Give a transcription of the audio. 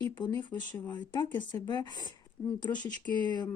І по них вишиваю. Так я себе трошечки.